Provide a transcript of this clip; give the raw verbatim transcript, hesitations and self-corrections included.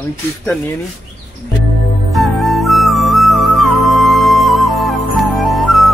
আমি চিপসটা নিয়ে নিই।